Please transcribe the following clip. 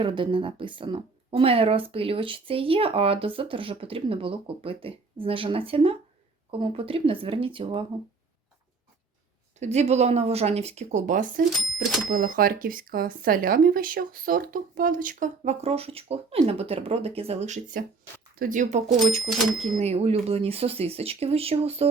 Родини написано. У мене розпилювач це є, а дозатор вже потрібно було купити. Знижена ціна, кому потрібно, зверніть увагу. Тоді була у Новожанівські ковбаси, прикупила харківська салямі вищого сорту, паличка в окрошечку, ну і на бутербродики залишиться. Тоді упаковочку жінкини улюблені сосисочки вищого сорту.